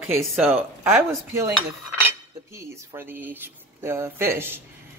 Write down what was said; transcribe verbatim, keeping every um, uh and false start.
Okay, so I was peeling the, the peas for the, the fish.